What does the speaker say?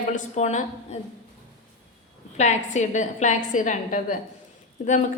Table spoon flax സീഡാണ് കേട്ടത്. ഇത് നമുക്ക്.